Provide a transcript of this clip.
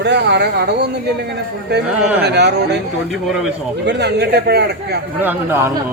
ഇവിടെ അടവൊന്നുമില്ലല്ലോ, ഇങ്ങനെ full time ആ road. 24 hours open. ഇവിടുന്ന് അങ്ങോട്ട് എപ്പോഴാണ് അടക്കുക? ഇവിടെ അങ്ങോട്ട് 6.